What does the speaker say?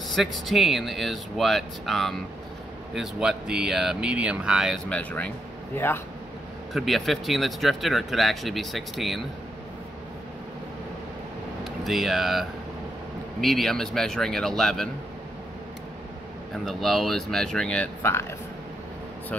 16 is what the medium high is measuring. Yeah. Could be a 15 that's drifted, or it could actually be 16. The medium is measuring at 11, and the low is measuring at 5. So